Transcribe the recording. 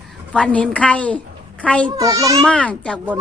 ฝันเห็นไข่ ไข่ตกลงมาจากบน